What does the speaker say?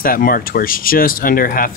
That mark to where it's just under half.